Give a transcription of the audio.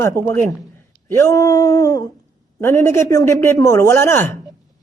Pugpagin. Yung naninikip yung dibdib mo, wala na.